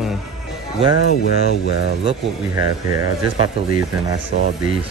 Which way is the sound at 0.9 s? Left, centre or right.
Left.